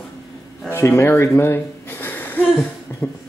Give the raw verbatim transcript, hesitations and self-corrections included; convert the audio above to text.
Uh, She married me.